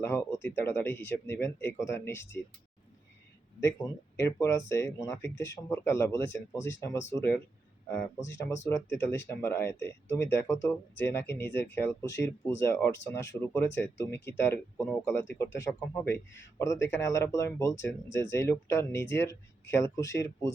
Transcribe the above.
অতি তাড়াতাড়ি হিসেব নেবেন, এই কথা নিশ্চিত। দেখুন, এরপর আছে মুনাফিকদের সম্পর্কে আল্লাহ বলেছেন 25 নম্বর সূরার 43 নম্বর আয়াতে, তুমি দেখো তো যে নাকি নিজের খেয়াল খুশির পূজা অর্চনা শুরু করেছে, তুমি কি তার কোনো ওকালতি করতে সক্ষম হবে? অর্থাৎ এখানে আল্লাহ রাব্বুল আলামিন বলছেন যে যেই লোকটা নিজের খেয়াল খুশির পূজা